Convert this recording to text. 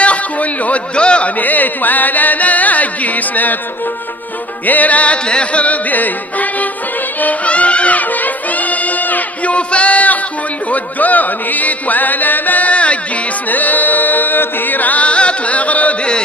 كل الدنيت ولا نجيسنت إيرات لحردي يفاق كل الدنيت ولا نجيسنت إيرات لغردي.